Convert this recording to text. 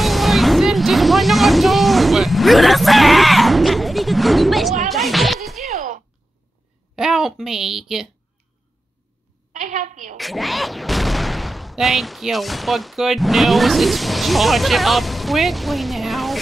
I sent it my Naruto! What am I going to do? Help me. I help you. Thank you. But good news, it's charging up quickly now.